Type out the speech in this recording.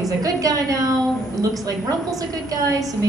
He's a good guy now. Looks like Rumple's a good guy, so maybe.